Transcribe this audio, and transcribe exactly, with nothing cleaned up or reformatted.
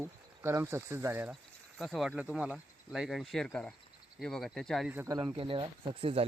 कलम सक्सेस झालेला. कसं वाटलं तुम्हाला? लाईक आणि शेअर करा. हे बघा, त्याच्या आधीचं कलम केलेला सक्सेस झाले.